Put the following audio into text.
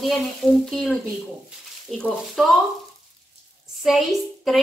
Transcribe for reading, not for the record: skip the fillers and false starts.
Tiene un kilo y pico y costó 6.30.